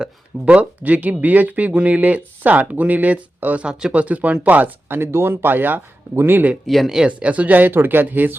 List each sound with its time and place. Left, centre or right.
0.4 s speech: right
3.7 s speech: centre
3.9 s speech: right
4.9 s speech: right
6.7 s speech: centre
7.1 s speech: right